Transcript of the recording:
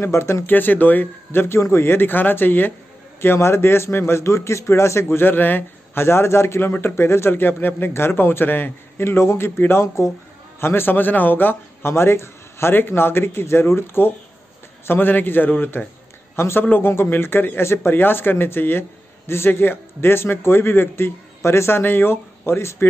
बर्तन कैसे धोए, जबकि उनको यह दिखाना चाहिए कि हमारे देश में मजदूर किस पीड़ा से गुजर रहे हैं, हज़ार हज़ार किलोमीटर पैदल चल के अपने अपने घर पहुंच रहे हैं। इन लोगों की पीड़ाओं को हमें समझना होगा। हमारे हर एक नागरिक की ज़रूरत को समझने की ज़रूरत है। हम सब लोगों को मिलकर ऐसे प्रयास करने चाहिए जिससे कि देश में कोई भी व्यक्ति परेशान नहीं हो और इस।